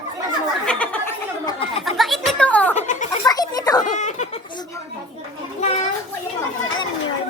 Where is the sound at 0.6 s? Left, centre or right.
Centre.